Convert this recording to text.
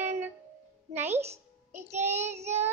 And nice. It is.